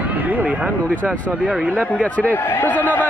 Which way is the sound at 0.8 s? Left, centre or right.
Left.